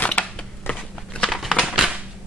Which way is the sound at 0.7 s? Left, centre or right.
Left.